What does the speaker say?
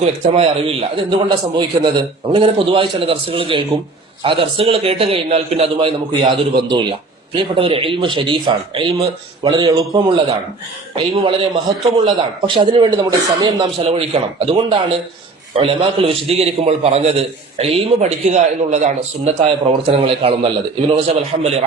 വ്യക്തമായ അറിവില്ല. അത് എന്തുകൊണ്ടാണ് സംഭവിക്കുന്നത്? നമ്മളിങ്ങനെ പൊതുവായി ചില ദർസുകൾ കേൾക്കും. ആ ദർസുകൾ കേട്ട് കഴിഞ്ഞാൽ പിന്നെ അതുമായി നമുക്ക് യാതൊരു ബന്ധവുമില്ല. പ്രിയപ്പെട്ടവർ, ഇൽമ് ഷരീഫാണ്, ഇൽമ് വളരെ എളുപ്പമുള്ളതാണ്, ഇൽമ് വളരെ മഹത്വമുള്ളതാണ്. പക്ഷെ അതിനുവേണ്ടി നമ്മുടെ സമയം നാം ചെലവഴിക്കണം. അതുകൊണ്ടാണ് ഉലമാക്കൾ വിശദീകരിക്കുമ്പോൾ പറഞ്ഞത്, ഇൽമ് പഠിക്കുക എന്നുള്ളതാണ് സുന്നത്തായ പ്രവർത്തനങ്ങളെക്കാളും നല്ലത്. ഇബ്നു റജബ് അൽ ഹംബലി.